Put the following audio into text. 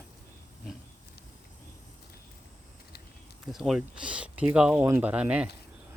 그래서 오늘 비가 온 바람에.